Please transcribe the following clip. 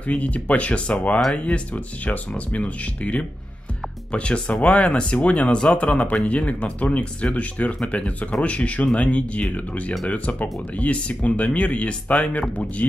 Видите, почасовая есть. Вот сейчас у нас минус 4. Почасовая на сегодня, на завтра, на понедельник, на вторник, среду, четверг, на пятницу. Короче, еще на неделю, друзья, дается погода. Есть секундомер, есть таймер,